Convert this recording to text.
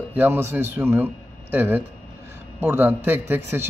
Yanmasını istiyor muyum? Evet. Buradan tek tek seçip.